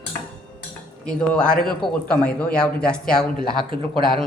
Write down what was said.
ಇದು ಆರೋಗ್ಯಕ್ಕೂ ಉತ್ತಮ. ಇದು ಯಾವುದು ಜಾಸ್ತಿ ಆಗುವುದಿಲ್ಲ, ಹಾಕಿದರೂ ಕೂಡ ಆರೋಗ್ಯ.